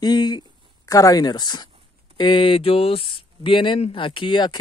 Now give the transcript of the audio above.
y Carabineros. Ellos vienen aquí a que